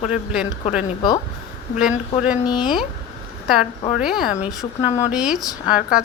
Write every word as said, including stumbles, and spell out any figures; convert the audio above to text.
করে ব্লেন্ড করে নিব। ব্লেন্ড করে নিয়ে তারপরে আমি শুকনো মরিচ আর কাঁচা।